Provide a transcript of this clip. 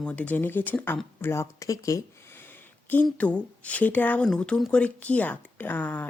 মধ্যে জেনে গেছেন ব্লগ থেকে, কিন্তু সেটা আবার নতুন করে কি।